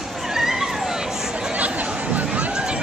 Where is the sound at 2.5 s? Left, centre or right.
Centre.